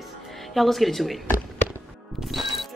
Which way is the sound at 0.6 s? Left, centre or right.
Centre.